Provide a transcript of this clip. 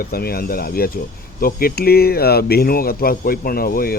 તમે અંદર આવ્યા છો તો કેટલી બહેનો અથવા કોઈ પણ હોય.